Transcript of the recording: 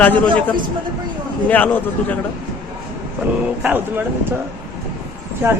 राजू रोजेकर. ऑफिसमध्ये पण येऊन मी आलो होतो तुमच्याकडं, पण काय होतं मॅडम, इथं जे आहे.